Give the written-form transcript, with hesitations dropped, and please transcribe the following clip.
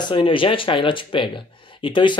Energética, aí ela te pega. Então isso